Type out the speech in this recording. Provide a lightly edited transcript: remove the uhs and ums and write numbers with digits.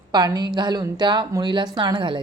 पाणी घालून त्या मुळीला स्नान घालायचं.